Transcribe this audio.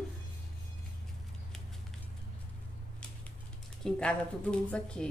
Aqui em casa tudo usa queijo.